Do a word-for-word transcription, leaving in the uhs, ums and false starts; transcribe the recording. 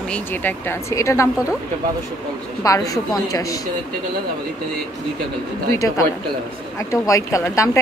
এই যেটা একটা আছে, এটার দাম কত? এটা বারোশো পঞ্চাশ। বারোশো পঞ্চাশ। একটা কালার, আবার এটা দুইটা কালার, দুইটা কালার, একটা হোয়াইট কালার। দামটা।